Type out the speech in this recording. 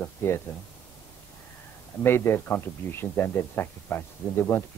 Of theatre made their contributions and their sacrifices, and they weren't.